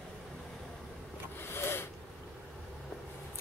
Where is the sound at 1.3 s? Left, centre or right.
Left.